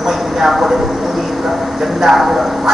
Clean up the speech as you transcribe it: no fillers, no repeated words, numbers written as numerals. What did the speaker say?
Main apa dia bunyi pula, gendang pula.